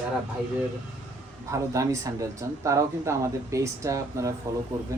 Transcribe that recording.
যারা ভাইদের ভালো দামি স্যান্ডেল চান তারাও কিন্তু আমাদের পেজটা আপনারা ফলো করবেন।